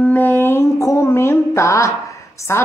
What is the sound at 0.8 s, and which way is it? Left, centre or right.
Speech, left.